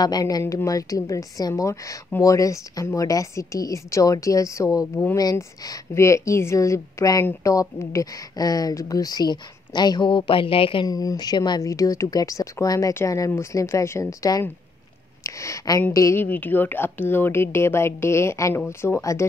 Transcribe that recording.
And multiple summer modesty is Georgia, so women's wear easily brand top Gucci. I hope I like and share my videos to get subscribe my channel Muslim Fashion Style, and daily video uploaded day by day, and also other.